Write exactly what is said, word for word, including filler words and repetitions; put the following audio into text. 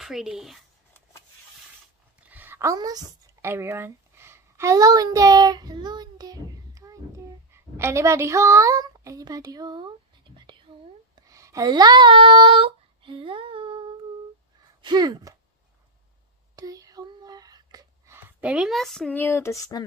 pretty. Almost everyone. Hello in there. Hello in there. Hello in there. Anybody home? Anybody home? Anybody home? Hello? Hello? Hmm. Do your homework. Baby Mouse knew the